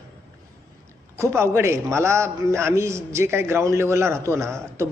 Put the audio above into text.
खूप अवघड आहे. मला आम्ही जे काही ग्राउंड लेवलला राहतो ना, तर.